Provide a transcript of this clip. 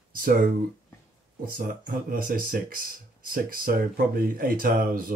So what's that? How did I say six? Six. So probably 8 hours.